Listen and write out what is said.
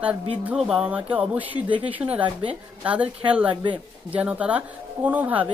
তার বৃদ্ধ বাবা মাকে অবশ্যই দেখে শুনে রাখবে, তাদের খেয়াল রাখবে যেন তারা কোনোভাবে।